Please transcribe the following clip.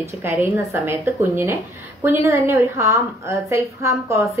കരയുന്ന സമയത്ത് കുഞ്ഞിന് തന്നെ ഒരു Ham, self Ham cos.